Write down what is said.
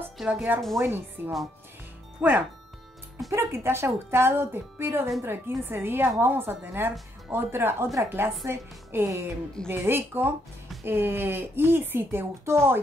Te va a quedar buenísimo. Bueno, espero que te haya gustado, te espero dentro de 15 días, vamos a tener otra clase de deco. Y si te gustó y